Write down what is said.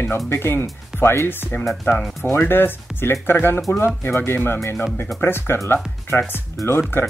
Knob එකෙන් files එහෙම නැත්නම් ෆෝල්ඩර්ස් සිලෙක්ට් කරගන්න පුළුවන්. ඒ වගේම මේ නොබ් එක ප්‍රෙස් කරලා ට්‍රැක්ස් ලෝඩ්.